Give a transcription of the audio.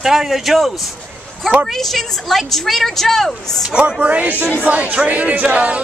Trader Joe's. Corporations like Trader Joe's. Corporations like Trader Joe's.